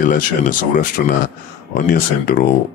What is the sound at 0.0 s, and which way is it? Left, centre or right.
Speech, left.